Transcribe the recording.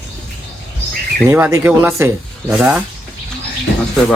নিবাদি কেমন আছে দাদা?